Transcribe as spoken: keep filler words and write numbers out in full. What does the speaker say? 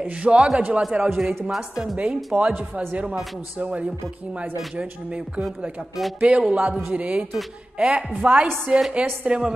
Joga de lateral direito, mas também pode fazer uma função ali um pouquinho mais adiante no meio campo daqui a pouco, pelo lado direito. É, vai ser extremamente